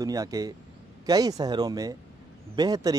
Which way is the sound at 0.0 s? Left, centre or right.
Centre.